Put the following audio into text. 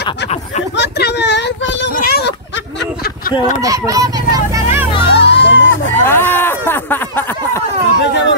Otra vez fue logrado. ¿Qué onda, pues?